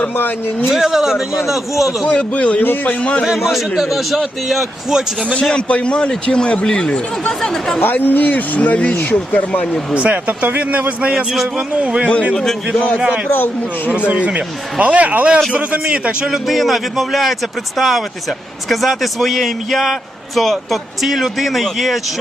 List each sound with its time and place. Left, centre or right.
0.7 s a man's voice: centre
2.0 s a man's voice: left
3.2 s a man's voice: centre
5.4 s a man's voice: centre
7.8 s speech: left
9.9 s a man's voice: right
12.3 s a man's voice: centre
13.0 s a man's voice: right
13.3 s speech: left
14.1 s a man's voice: right
16.3 s a man's voice: centre